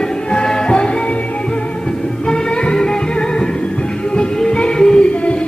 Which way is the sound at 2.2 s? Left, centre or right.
Left.